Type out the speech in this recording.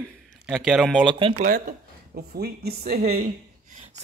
Aqui era a mola completa. Eu fui e serrei.